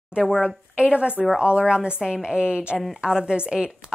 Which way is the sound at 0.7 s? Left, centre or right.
Right.